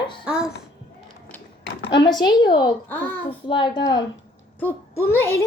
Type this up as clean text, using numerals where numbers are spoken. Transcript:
Al. Ama şey yok. Aa. Puf puflardan. Bunu elin.